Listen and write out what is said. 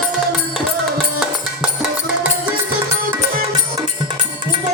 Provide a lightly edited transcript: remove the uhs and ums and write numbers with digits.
Vitthal.